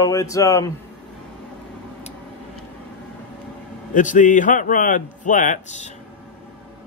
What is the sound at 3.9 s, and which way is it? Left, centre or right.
Speech, left.